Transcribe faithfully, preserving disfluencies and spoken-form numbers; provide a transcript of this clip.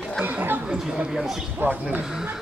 And she's gonna be on the six o'clock news.